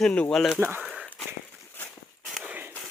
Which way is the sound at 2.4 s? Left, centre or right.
Centre.